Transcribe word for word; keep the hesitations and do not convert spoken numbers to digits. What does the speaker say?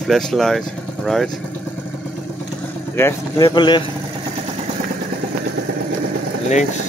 Flashlight, right. Rechts knipperlicht. Links.